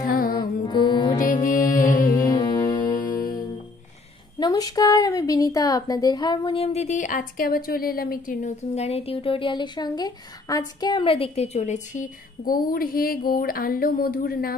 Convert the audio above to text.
ধাম গৌর হে। নমস্কার, আমি বিনীতা, আপনাদের হারমোনিয়াম দিদি। আজকে আবার চলে এলাম একটি নতুন গানের টিউটোরিয়ালের সঙ্গে। আজকে আমরা দেখতে চলেছি গৌর হে গৌর আনলো মধুর নাম।